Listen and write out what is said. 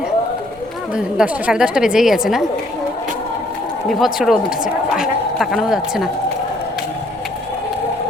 10টা 10:30 বেজেই গেছে না, বিভৎস রোদ উঠেছে, তাকানো যাচ্ছে না।